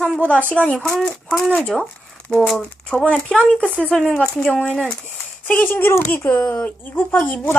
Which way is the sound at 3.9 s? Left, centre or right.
Centre.